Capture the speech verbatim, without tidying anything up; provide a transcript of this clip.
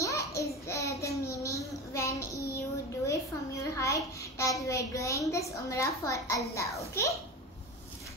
Is uh, the meaning when you do it from your heart that we're doing this Umrah for Allah, okay?